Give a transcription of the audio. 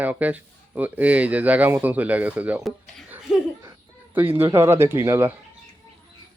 ওকে, এই যে জায়গা মতন চলে গেছে, যাও। তো ইন্দুর খাওয়ারা দেখলি না, যা।